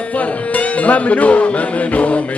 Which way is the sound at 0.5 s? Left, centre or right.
Left.